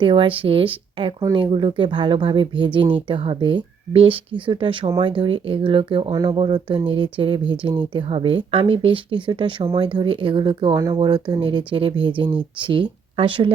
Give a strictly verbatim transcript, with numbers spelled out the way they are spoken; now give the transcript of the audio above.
দেওয়া শেষ। এখন এগুলোকে ভালোভাবে ভেজে নিতে হবে। বেশ কিছুটা সময় ধরে এগুলোকে অনবরত নেড়েচেড়ে ভেজে নিতে হবে। আমি বেশ কিছুটা সময় ধরে এগুলোকে অনবরত নেড়েচেড়ে ভেজে নিচ্ছি। আসলে।